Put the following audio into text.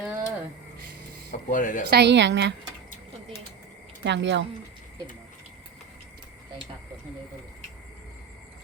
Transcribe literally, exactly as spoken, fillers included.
อ เอาปัวเลยเด้อ ใส่อีหยังเนี่ย คนจริง อย่างเดียว เข้มบ่ ใส่กับตัวให้เลยบ่ลูก